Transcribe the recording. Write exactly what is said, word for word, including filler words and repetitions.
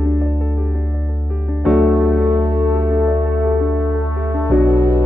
(no speech)